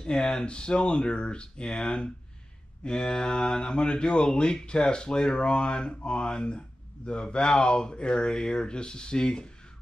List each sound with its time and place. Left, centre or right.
0.0 s speech: left